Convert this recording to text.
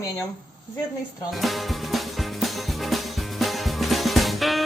Mienią z jednej strony.